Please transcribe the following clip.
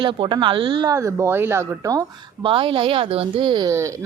போட்டால் நல்லா அது பாயில் ஆகட்டும். பாயில் ஆகி அது வந்து.